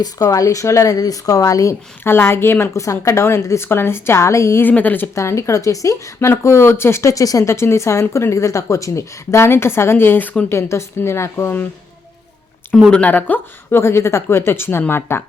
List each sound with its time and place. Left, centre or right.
0.0 s a woman's voice: left
2.0 s speech: left
2.7 s speech: left
4.6 s speech: left
5.1 s speech: left
6.1 s speech: left
10.5 s speech: left
12.9 s speech: left